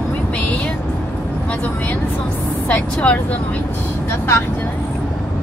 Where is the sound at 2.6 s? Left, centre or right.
Left.